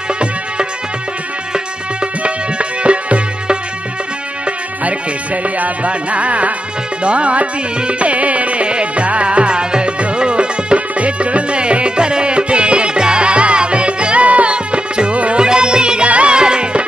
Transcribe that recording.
अरे केसरिया बना दाती रे जाव जो चुड़ले करे ते जाव जो चूड़लिया रे।